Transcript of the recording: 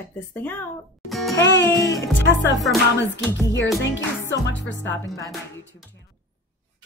Check this thing out. Hey, Tessa from Mama's Geeky here. Thank you so much for stopping by my YouTube channel.